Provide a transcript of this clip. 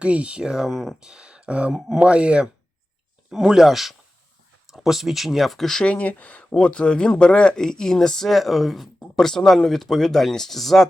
Який має муляж посвідчення в кишені, от, він бере і несе персональну відповідальність за